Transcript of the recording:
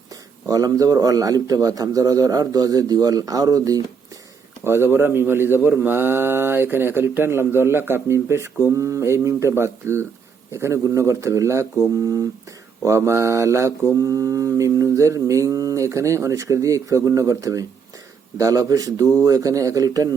ওয়ালাম জবর অল, আলিফটা বাদ, হামজা রা জবর আর, দজের দি, ওয়াল আরদি। ওয়া জবর মিম আলি জবর মা, এখানে একালিফ টান, লাম জবর লা, কাপ মিম পেশ কুম, এই মিমটা বাদ, এখানে গুণ করতে হবে, লা কুম। ওয়ামা লাকুম, মিম নুনজের মিং, এখানে অনিষ্কার দিয়ে ইকফা গুণ করতে হবে। দাল অফিস দু, এখানে একালিফ টান।